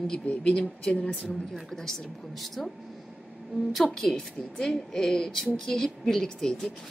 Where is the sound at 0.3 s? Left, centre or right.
Left.